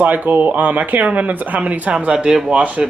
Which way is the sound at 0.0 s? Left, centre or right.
Right.